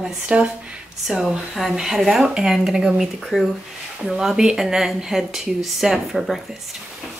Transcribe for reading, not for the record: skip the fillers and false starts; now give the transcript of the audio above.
My stuff, so I'm headed out and gonna go meet the crew in the lobby and then head to set for breakfast.